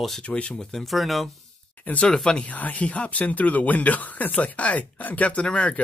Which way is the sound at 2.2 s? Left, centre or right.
Left.